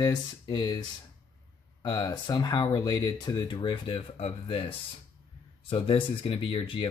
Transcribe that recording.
This is somehow related to the derivative of this. So this is going to be your g